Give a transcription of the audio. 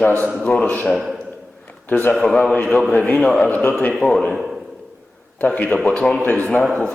Czas gorsze. Ty zachowałeś dobre wino aż do tej pory. Taki to początek znaków.